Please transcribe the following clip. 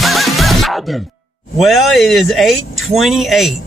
Well, it is 8:28.